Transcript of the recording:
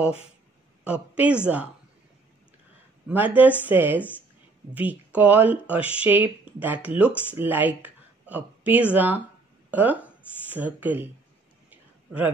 Of a pizza. Mother says we call a shape that looks like a pizza a circle.